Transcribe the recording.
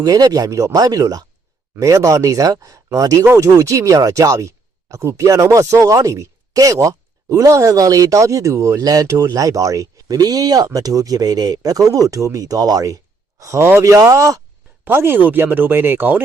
ငယ်နဲ့ပြိုင်ပြီးတော့မိုက်မလို့လား။မဲသာနေစမ်းငါဒီကောင်ချိုးကိုကြည့်မရတာကြာပြီ။အခုပြန်တော့မှစော်ကားနေပြီ။ကဲကွာ။ဦးလာဟန်ကလေးတားဖြစ်သူကိုလှမ်းထိုးလိုက်ပါတယ်။မမေရရမထိုးဖြစ်ပဲနဲ့ပခုံးကိုထိုးမိသွားပါတယ်။ဟောဗျာ။ဖခင်ကိုပြန်မထိုးဘဲနဲ့ခေါင်း